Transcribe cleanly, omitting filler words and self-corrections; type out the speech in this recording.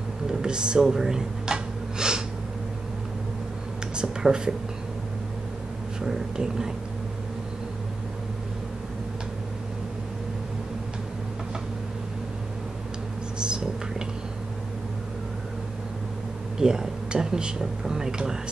A little bit of silver in it. It's a perfect for date night. This is so pretty. Yeah, I definitely should have brought my glass.